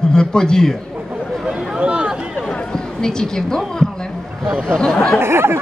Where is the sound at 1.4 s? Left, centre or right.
Centre.